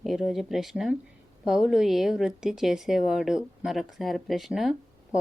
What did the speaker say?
ఈరోజు ప్రశ్న, పౌలు ఏ వృత్తి చేసేవాడు? మరొకసారి ప్రశ్న.